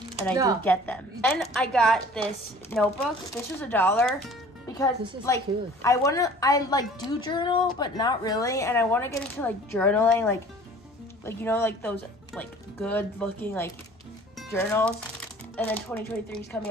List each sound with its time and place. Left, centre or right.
0.1 s speech: centre
0.7 s a woman's voice: centre